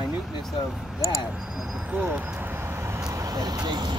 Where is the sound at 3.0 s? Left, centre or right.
Right.